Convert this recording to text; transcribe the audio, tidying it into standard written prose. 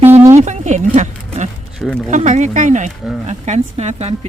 ปีนี้เพิ่งเห็นค่ะอ่ะ Schön เข้ามาใกล้ๆหน่อย Ja. อ่ะ ganz nah dran.